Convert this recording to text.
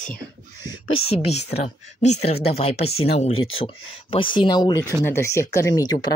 Паси, Бистров. Бистров, давай, паси на улицу. Паси на улицу, надо всех кормить, управлять.